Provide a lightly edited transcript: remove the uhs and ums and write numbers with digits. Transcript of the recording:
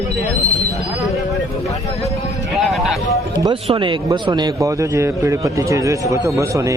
201, 201 ભાવ છે. જે પીળી પત્તી છે, જોઈ શકો છો, 201.